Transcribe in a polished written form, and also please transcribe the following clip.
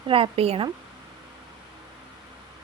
Rap ചെയ്യണം.